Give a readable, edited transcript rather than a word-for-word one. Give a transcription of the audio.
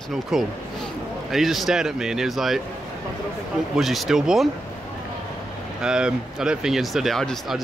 Call. And he just stared at me and he was like, was you stillborn? I don't think he understood it. I just